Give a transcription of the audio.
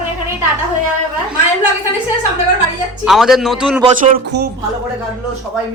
এখানেই টাটা হয়ে যাবে এবার। মায়ের ব্লগ এখানে শেষ, আমরা এবার বাড়ি যাচ্ছি। আমাদের নতুন বছর খুব ভালো করে কাটলো সবাই।